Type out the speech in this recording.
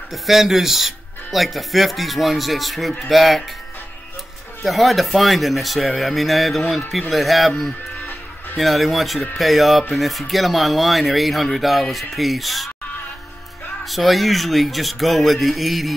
The Fenders, like the 50s ones that swooped back, they're hard to find in this area. I mean, they're the ones, people that have them, you know, they want you to pay up, and if you get them online, they're $800 a piece. So I usually just go with the 80